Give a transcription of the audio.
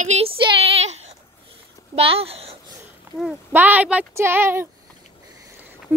Bye. Bye, बच्चे।